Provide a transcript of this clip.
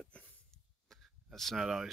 That's not always.